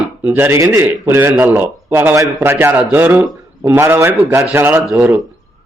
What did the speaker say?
జరిగింది పులివెందుల్లో. ఒకవైపు ప్రచార జోరు, మరోవైపు ఘర్షణల జోరు.